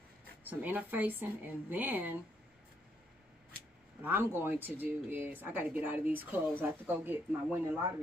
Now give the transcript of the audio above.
Some interfacing, and then what I'm going to do is, I got to get out of these clothes. I have to go get my winning lottery.